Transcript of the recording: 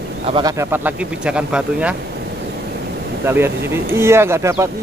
Apakah dapat lagi pijakan batunya? Kita lihat di sini. Iya, nggak dapat.